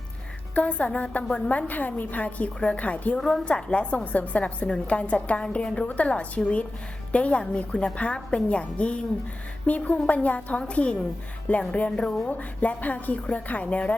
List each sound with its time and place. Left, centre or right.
0.5 s a woman's voice: left
3.2 s a woman's voice: centre
9.6 s a woman's voice: left
11.9 s speech: centre
12.3 s a woman's voice: left